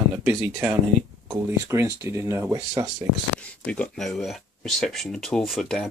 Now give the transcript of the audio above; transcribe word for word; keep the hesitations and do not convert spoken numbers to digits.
A busy town in called East Grinstead in uh, West Sussex. We've got no uh, reception at all for D A B.